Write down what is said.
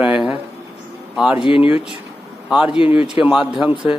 रहे हैं RG news. RG news के माध्यम से।